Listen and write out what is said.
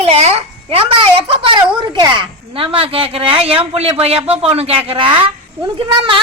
ஏம்பா எப்ப போற ஊருக்கு? என்னம்மா கேக்குற? என் புள்ளைய போய் எப்போ போகணும் கேக்குற? உனக்கு என்னம்மா?